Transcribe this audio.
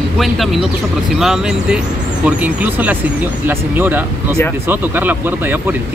50 minutos aproximadamente, porque incluso la señora nos empezó a tocar la puerta ya por el